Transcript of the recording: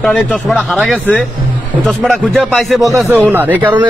এই চশমাটা হারা গেছে, চশমাটা খুঁজে পাইছে বলতেছে ওনার, এই কারণে।